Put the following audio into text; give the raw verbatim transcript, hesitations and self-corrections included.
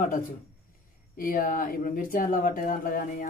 పట్టచ్చు. ఇక ఇప్పుడు మిర్చి పట్టే దాంట్లో కానీ.